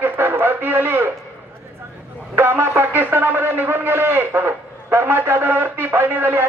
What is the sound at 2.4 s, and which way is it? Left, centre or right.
Speech, right.